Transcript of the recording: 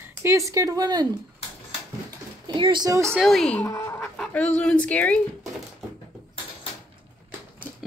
He is scared of women. You're so silly. Are those women scary?